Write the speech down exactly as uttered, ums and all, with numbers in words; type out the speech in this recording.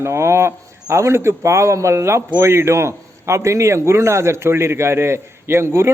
அவனுக்கு பாவமெல்லாம் போயிடும் அப்படின்னு என் குருநாதர் சொல்லியிருக்காரு. என் குரு.